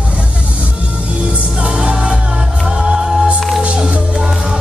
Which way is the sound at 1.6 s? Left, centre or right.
Right.